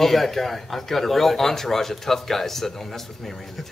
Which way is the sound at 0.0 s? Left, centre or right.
Centre.